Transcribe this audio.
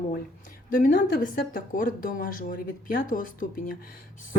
Моль. Домінантовий септакорд до мажорі від п'ятого ступеня.